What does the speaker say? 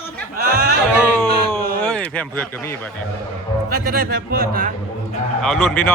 โอ้ยแพมเพิร์ดก็มีบัดนี้ น่าจะได้แพมเพิร์สนะ เอารุ่นพี่น้อง